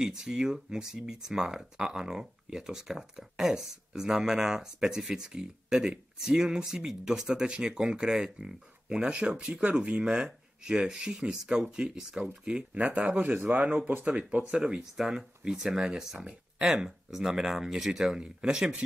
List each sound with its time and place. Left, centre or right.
0.0 s speech: centre
14.5 s speech: centre